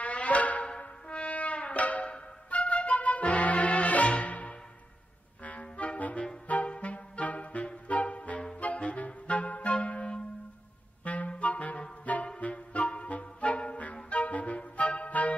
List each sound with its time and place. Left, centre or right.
0.0 s music: left
0.7 s music: left
8.5 s clarinet: left
9.8 s music: left
11.1 s clarinet: left
12.4 s music: left